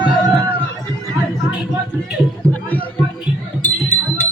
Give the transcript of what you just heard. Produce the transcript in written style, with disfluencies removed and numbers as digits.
போச்சுடி.